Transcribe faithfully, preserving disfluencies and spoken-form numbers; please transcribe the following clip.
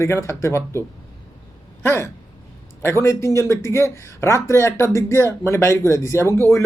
এখানে থাকতে পারতো। হ্যাঁ, এখন এই তিনজন ব্যক্তিকে রাত্রে একটার দিক দিয়ে মানে বাইর করে দিছে এবং কি ওই।